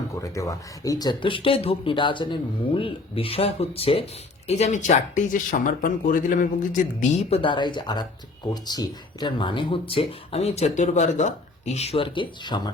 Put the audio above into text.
করে দেওয়া। এই চতুষ্টয় ধূপ নীরাজনের মূল বিষয় হচ্ছে এই যে আমি চারটেই যে সমর্পণ করে দিলাম এবং যে দীপ দ্বারাই যে আরাত্রিক করছি, এটার মানে হচ্ছে আমি চতুর্বর্গ ঈশ্বরকে সমর্পণ।